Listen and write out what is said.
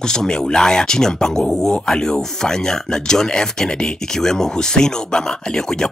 Kusomea Ulaya chini ya mpango huo aliofanya na John F. Kennedy, ikiwemo Hussein Obama aliyekuja.